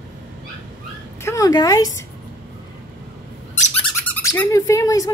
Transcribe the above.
Come on, guys. Your new family's.